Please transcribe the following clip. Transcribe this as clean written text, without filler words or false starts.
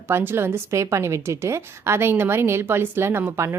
பஞ்சில் வந்து ஸ்ப்ரே பண்ணி விட்டுட்டு அதை இந்த மாதிரி நெயில் பாலிஷில் நம்ம பண்ண.